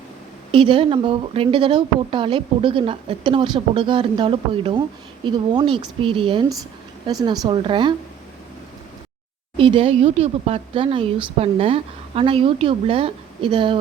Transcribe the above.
இதை நம்ம 2 தடவை போட்டாலே பொடுகு எத்தனை வருஷம் பொடுகாக இருந்தாலும் போயிடும். இது own experience plus நான் சொல்கிறேன். இதை யூடியூப்பை பார்த்து தான் நான் யூஸ் பண்ணேன். ஆனால் யூடியூப்பில் இதை.